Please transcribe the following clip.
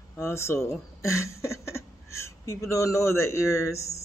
Also, people don't know that you're